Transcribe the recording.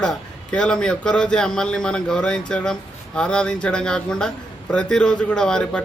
కేవలం ఈ ఒక్కరోజే అమ్మల్ని మనం గౌరవించడం, ఆరాధించడం కాకుండా ప్రతిరోజు కూడా వారి పట్ల.